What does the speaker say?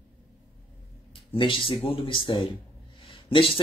Neste segundo mistério, neste